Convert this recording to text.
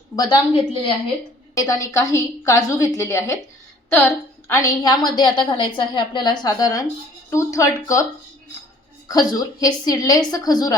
बदाम घेतलेले आहेत आणि काही काजू घेतलेले आहेत. तर आणि ह्यामध्ये आता घालायचं आहे आपल्याला साधारण 2/3 कप खजूर. हे सीडलेस खजूर.